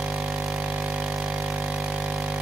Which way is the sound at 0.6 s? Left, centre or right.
Right.